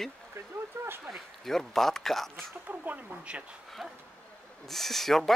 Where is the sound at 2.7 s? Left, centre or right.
Right.